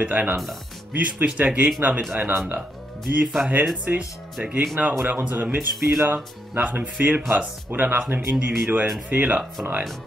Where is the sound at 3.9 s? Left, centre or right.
Right.